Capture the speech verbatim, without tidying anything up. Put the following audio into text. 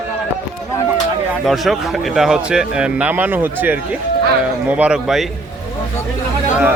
দর্শক, এটা হচ্ছে আহ, নামানো হচ্ছে আর কি। আহ, মোবারক ভাই।